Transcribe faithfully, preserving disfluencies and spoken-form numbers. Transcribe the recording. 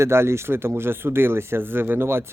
Далі йшли, там уже судилися з винуватцями.